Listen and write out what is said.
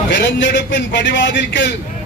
തെരഞ്ഞെടുപ്പിൻ പടിവാതിൽക്കൽ.